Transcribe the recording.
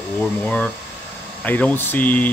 or more. I don't see